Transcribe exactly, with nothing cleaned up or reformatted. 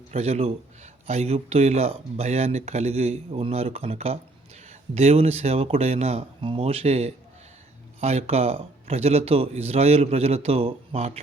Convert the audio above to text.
ప్రజలు ఐగుప్తీయుల భయాన్ని కలిగి ఉన్నారు కనుక దేవుని సేవకుడైన మోషే ఆ యొక్క ప్రజలతో, ఇజ్రాయేలు ప్రజలతో మాట్లా.